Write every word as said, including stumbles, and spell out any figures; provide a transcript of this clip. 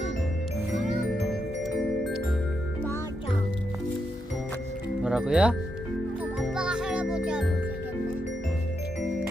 맞아. 뭐라고요? 그럼 아빠가 할아버지 할아버지겠네.